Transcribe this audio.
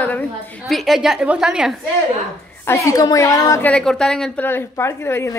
Sí, ya, ¿vos, Tania? Cero. Así como llevaron a que le cortaran el pelo al Sparky, deberían de